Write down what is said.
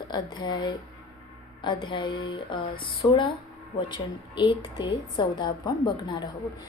अध्याय 16, वचन 1 ते 14 आपण बघणार आहोत.